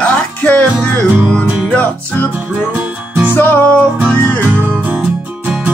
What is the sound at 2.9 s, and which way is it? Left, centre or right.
Music, centre.